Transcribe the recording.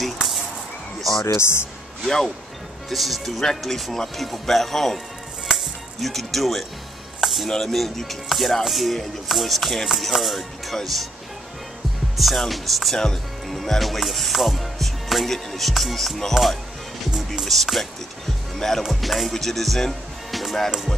Yes. Artist. Yo, this is directly from my people back home. You can do it. You know what I mean? You can get out here and your voice can be heard because talent is talent. And no matter where you're from, if you bring it and it's true from the heart, it will be respected. No matter what language it is in, no matter what.